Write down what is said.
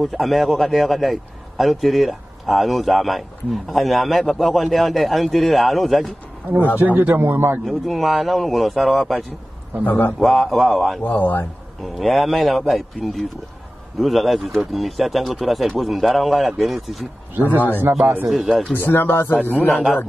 Kuti amai ako akadai akadai, anoterera, haanoudza amai. Akanzi amai baba ako anodai anodai, anoterera, haanoudza chi? Anozvichengeta mwoyo make. Nekuti mwana unogona kusara wapachi wahwani. Wahwani. Nyaya yamai nababa haipindirwe. Ndo zvakazoita kuti misi atange kutora side, because mundaraunda ari against chi? Zvese zvisina basa. Zvisina basa. But munhu anga.